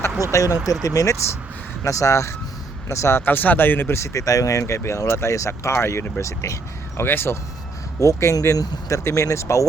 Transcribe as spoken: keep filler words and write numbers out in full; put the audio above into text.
Takbo tayo ng thirty minutes. Nasa nasa Calzada University tayo ngayon, kaibigan. Wala tayo sa Car University. Okay, so walking din thirty minutes pa.